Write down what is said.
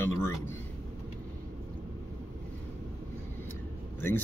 On the road. Things